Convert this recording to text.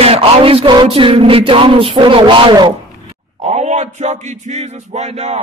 Always go to McDonald's for the while. I want Chuck E. Cheese's right now.